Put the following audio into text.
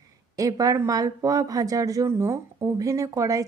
এবার মালপোয়া ভাজার জন্য ওভেনে কড়াই।